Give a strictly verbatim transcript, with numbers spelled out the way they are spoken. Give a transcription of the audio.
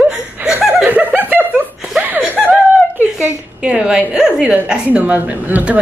Se asusta. Ay, qué cague. Qué vaina. Así, así nomás, no te.